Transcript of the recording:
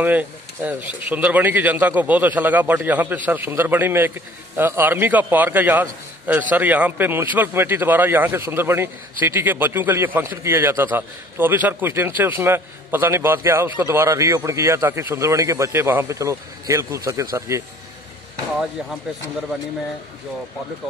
हमें सुंदरबनी की जनता को बहुत अच्छा लगा, बट यहाँ पे सर सुंदरबनी में एक आर्मी का पार्क है। यहाँ सर यहाँ पे म्युनिसिपल कमेटी द्वारा यहाँ के सुंदरबनी सिटी के बच्चों के लिए फंक्शन किया जाता था, तो अभी सर कुछ दिन से उसमें पता नहीं बात क्या है, उसको दोबारा रीओपन किया ताकि सुंदरबनी के बच्चे वहाँ पे चलो खेल कूद सके। सर ये आज यहाँ पे सुंदरबनी में जो पब्लिक।